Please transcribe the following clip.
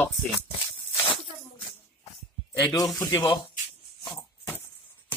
Boxing. এইটো ফুটিব।